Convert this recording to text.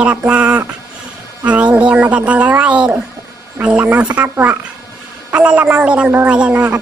Hirap na hindi yung magandang gawain, manlamang sa kapwa, panalamang din ang bunga dyan mga.